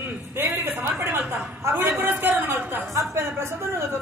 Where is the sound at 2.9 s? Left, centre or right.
Right.